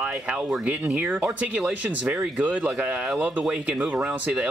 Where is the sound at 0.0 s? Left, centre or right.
Centre.